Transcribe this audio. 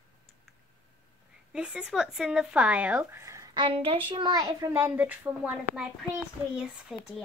This is what's in the file, and as you might have remembered from one of my previous videos,